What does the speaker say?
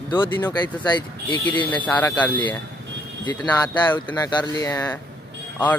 2 दिनों का एक्सरसाइज एक ही दिन में सारा कर लिए हैं, जितना आता है उतना कर लिए हैं। और।